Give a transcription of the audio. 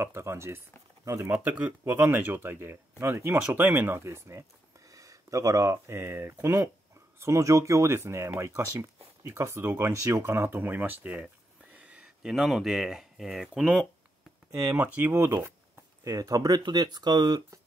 った感じです。なので、全くわかんない状態で、なので今初対面なわけですね。だから、その状況をですね、まあ、活かす動画にしようかなと思いまして、で、なので、この、まあ、キーボード、タブレットで使う。